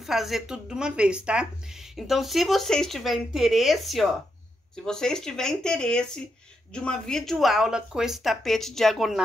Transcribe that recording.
Fazer tudo de uma vez, tá? Então, se vocês tiverem interesse, ó, se vocês tiverem interesse de uma videoaula com esse tapete diagonal,